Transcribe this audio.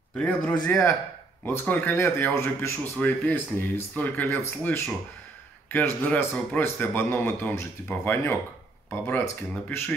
Привет, друзья! Вот сколько лет я уже пишу свои песни и столько лет слышу, каждый раз вы просите об одном и том же, типа: Ванек, по-братски напиши.